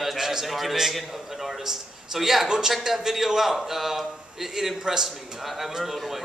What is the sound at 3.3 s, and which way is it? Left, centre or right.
A man's voice, centre.